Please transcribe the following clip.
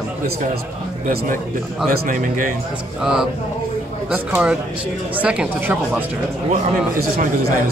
This guy's best name in game. Best card, second to Triple Buster. Well, I mean, it's just funny because his name is.